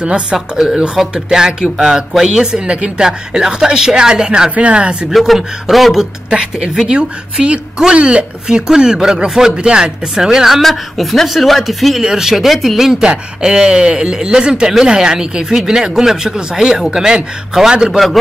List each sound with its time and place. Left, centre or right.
0.0 s speech: centre
5.1 s speech: centre
6.9 s speech: centre
10.6 s speech: centre
13.0 s speech: centre